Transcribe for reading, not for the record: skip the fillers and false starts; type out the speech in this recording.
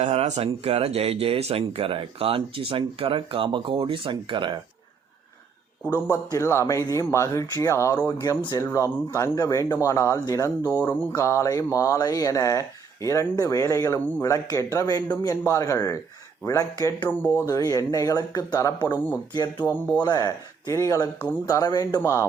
ஹர சங்கர ஜெய ஜெய சங்கர, காஞ்சி சங்கர காமகோடி சங்கர. குடும்பத்தில் அமைதி, மகிழ்ச்சி, ஆரோக்கியம், செல்வம் தங்க வேண்டுமானால் தினந்தோறும் காலை மாலை என இரண்டு வேளைகளும் விளக்கேற்ற வேண்டும் என்பார்கள். விளக்கேற்றும் போது எண்ணெய்களுக்கு தரப்படும் முக்கியத்துவம் போல திரிகளுக்கும் தர வேண்டுமாம்.